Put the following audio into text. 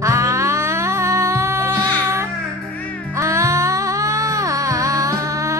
Ah! Ah!